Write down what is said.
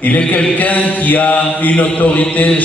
Il est quelqu'un qui a une autorité.